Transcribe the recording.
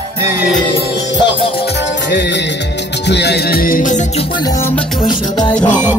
To yayi. Maza ki kula matoshe baki.